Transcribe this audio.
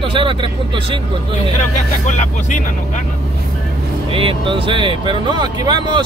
3.0 a 3.5. Entonces, yo creo que hasta con la cocina nos gana. Sí, entonces, pero no, aquí vamos.